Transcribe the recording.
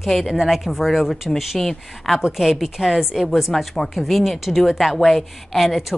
And then I convert over to machine applique because it was much more convenient to do it that way, and it took